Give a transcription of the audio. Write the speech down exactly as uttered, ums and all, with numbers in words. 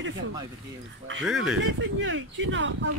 We get them over here as well. Really? I never knew. Do you know, I